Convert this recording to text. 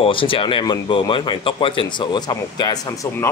Xin chào anh em, mình vừa mới hoàn tất quá trình sửa xong một ca Samsung Note.